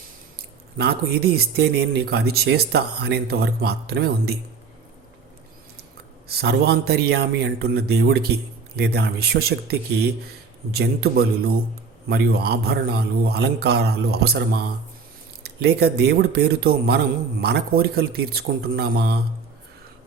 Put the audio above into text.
నాకు ఇది ఇస్తే నేను నీకు అది చేస్తా అనేంతవరకు మాత్రమే ఉంది. సర్వాంతర్యామి అంటున్న దేవుడికి లేదా విశ్వశక్తికి జంతు బలులు మరియు ఆభరణాలు, అలంకారాలు అవసరమా? లేక దేవుడి పేరుతో మనం మన కోరికలు తీర్చుకుంటున్నామా?